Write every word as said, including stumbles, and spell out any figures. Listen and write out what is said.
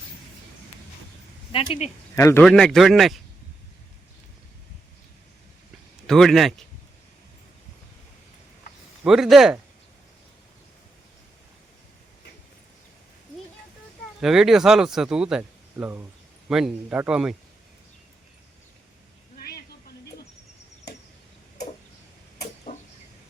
દાટી દે. હાલ, ધોડ નાખ, ધોડ નાખ, ધોડ નાખ, બોરી દે. વિડીયો ચાલુ જ છે, તું ઉતાર. લો મન દાટવા મન. અહીંયા સોપાનું દીધું.